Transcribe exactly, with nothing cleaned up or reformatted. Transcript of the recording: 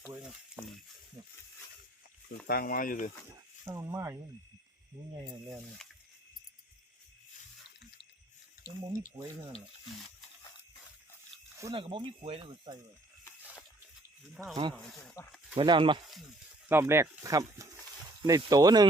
กล้วยนะ ตั้งมาอยู่สิ ถ้ามันมาอยู่นี่นี่ไงแลนนี่ มันบ่มีกล้วยเท่านั้นแหละ ตัวนั้นก็บ่มีกล้วยเลยก็ใส่ไว้ ดินข้าวขาวใช่ปะ ไว้แล้วมันมารอบแรกครับ ได้โตหนึ่ง